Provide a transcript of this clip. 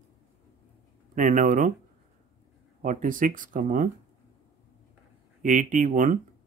என்ன வரும்? 46 comma 81.